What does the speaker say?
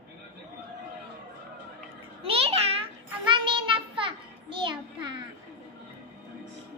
Nina, ಅಮ್ಮ ನೀನಪ್ಪ ನೀಯಪ್ಪ.